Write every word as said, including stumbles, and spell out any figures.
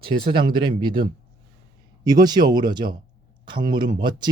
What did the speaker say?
제사장들의 믿음, 이것이 어우러져 강물은 멋지게.